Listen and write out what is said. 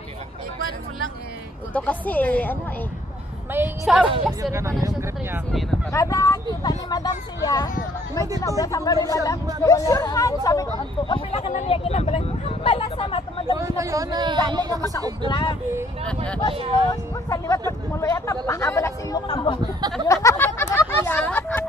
Ikuan mo lang eh. Ito kasi eh, ano eh. May Kada kita ni Madam siya, may ginagawa sa ni Madam. Use your hand. Sabi ko, o pila ka na niya ginabalan. Bala sa mato, Madam. Gani nga makaubra. Sa liwat nagmuloy at ang paabala si mukha mo. Yung kuya.